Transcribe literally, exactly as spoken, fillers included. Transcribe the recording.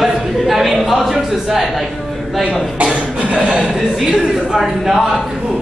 But I mean, all jokes aside, like, like diseases are not cool.